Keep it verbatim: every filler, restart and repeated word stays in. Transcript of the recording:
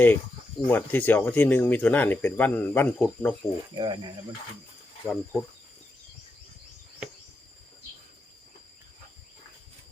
ขงวดที่สิออกวันที่หนึ่งมิถุนายนนี่เป็นวันวันพุธเนาะปู่ เออนั่นแหละมันคือ วันพุธ